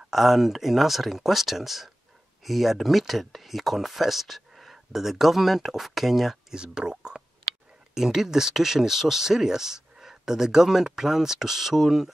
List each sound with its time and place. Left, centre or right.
0.1 s speech: centre
6.5 s a sound: centre
7.9 s speech: centre